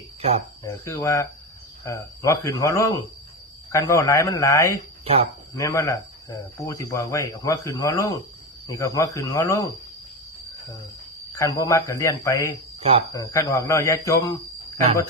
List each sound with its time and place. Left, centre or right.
0.2 s speech: right
0.6 s speech: centre
11.3 s speech: centre